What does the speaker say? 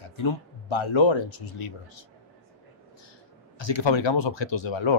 Tiene un valor en sus libros. Así que fabricamos objetos de valor.